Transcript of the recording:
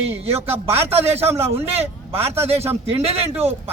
ఈ యొక్క భారతదేశంలో ఉండి భారతదేశం తిండి తింటూ.